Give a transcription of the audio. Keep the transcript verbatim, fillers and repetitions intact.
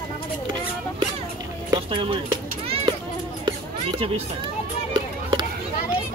দশ টাকার মুড়ি, নিচে বিশ টাকা।